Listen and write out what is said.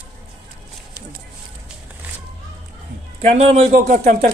কেনর মই কও।